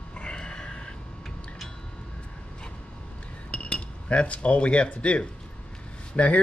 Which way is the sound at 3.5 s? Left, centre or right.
Left.